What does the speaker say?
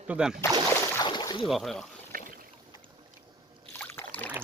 একটু দেন। বাপরে বাপ।